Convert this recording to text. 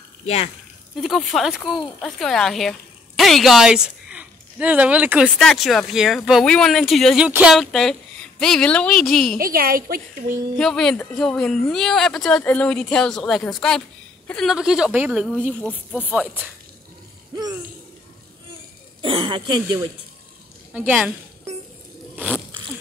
Yeah. Let's go out here. Hey guys, there's a really cool statue up here, but we want to introduce a new character, Baby Luigi. Hey guys, what you doing? He'll be in new episodes and Luigi Tales. Like and subscribe. Hit the notification. Baby Luigi will fight. I can't do it. Again.